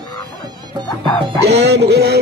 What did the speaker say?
Jam Ghulam.